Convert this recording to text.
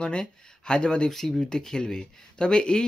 হায়দ্রাবাদ এফসির বিরুদ্ধে খেলবে। তবে এই